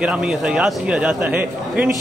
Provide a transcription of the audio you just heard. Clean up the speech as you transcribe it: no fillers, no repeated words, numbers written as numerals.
गिरामी इसे याद किया जाता है। इन।